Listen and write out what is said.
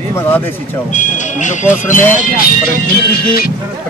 మాకు ఆదేశించాము. ఇందుకోసమే ప్రతి ఇంటికి.